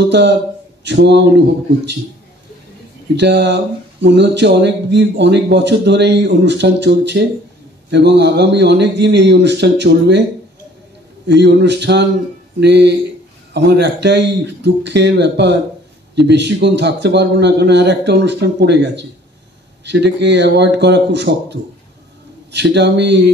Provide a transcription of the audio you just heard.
তার ছোঁয়া অনুভব করছি। এটা মনে হচ্ছে অনেক দিন, অনেক বছর ধরে এই অনুষ্ঠান চলছে এবং আগামী অনেক দিন এই অনুষ্ঠান চলবে। এই অনুষ্ঠানে আমার একটাই দুঃখের ব্যাপার যে বেশিক্ষণ থাকতে পারবো না, কারণ আর একটা অনুষ্ঠান পড়ে গেছে, সেটাকে অ্যাভয়েড করা খুব শক্ত। সেটা আমি।